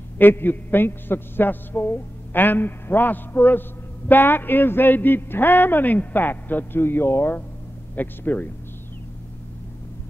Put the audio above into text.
If you think successful and prosperous, that is a determining factor to your experience.